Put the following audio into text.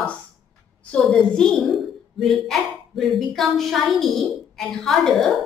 So the zinc will become shiny and harder.